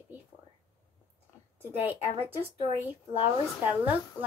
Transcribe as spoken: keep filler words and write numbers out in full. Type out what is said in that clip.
Before. Today I read the story Flowers That Look